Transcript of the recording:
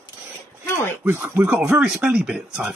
Right. We've got a very smelly bit so